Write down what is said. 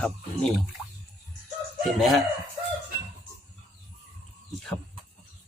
ครับนี่ เห็นไหมฮะ นี่ครับ